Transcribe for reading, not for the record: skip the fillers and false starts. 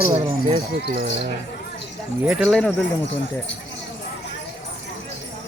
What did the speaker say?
ఫేస్బుక్లో. ఏటల్లైనా వదిలిదేముతుంటే.